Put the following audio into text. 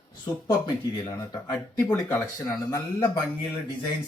Super material ആണ് കേട്ടോ. അടിപൊളി കളക്ഷൻ ആണ്. നല്ല ഭംഗിയുള്ള ഡിസൈൻസ്.